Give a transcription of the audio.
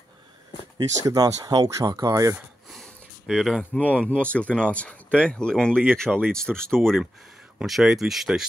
Izskatās augšā, kā ir nosiltināts te un iekšā līdz tur stūrim. Un šeit viss šitais.